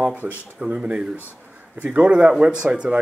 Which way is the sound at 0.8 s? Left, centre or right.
Centre.